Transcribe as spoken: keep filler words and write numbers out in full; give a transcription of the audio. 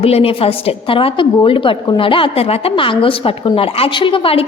డబ్బులనే first, తర్వాత gold పట్టుకున్నాడు, ఆ తర్వాత మ్యాంగోస్ పట్టుకున్నాడు. యాక్చువల్గా వాడికి.